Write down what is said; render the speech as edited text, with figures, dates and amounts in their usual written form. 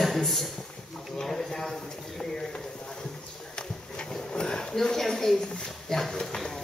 Sentence. No campaigns. Yeah.